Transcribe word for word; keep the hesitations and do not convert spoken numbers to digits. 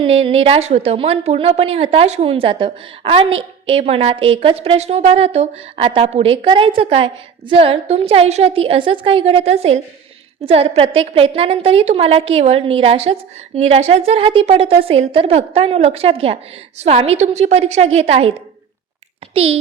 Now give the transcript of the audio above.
निराश होतं, मन पूर्णपणे हताश होऊन जातं आणि ए मनात एकच प्रश्न उभा राहतो, आता पुढे करायचं काय? जर तुमच्या आयुष्यातही असंच काही घडत असेल, जर प्रत्येक प्रयत्नानंतरही तुम्हाला केवळ निराशच निराशाच जर हाती पडत असेल, तर भक्तांनो लक्षात घ्या, स्वामी तुमची परीक्षा घेत आहेत. ती.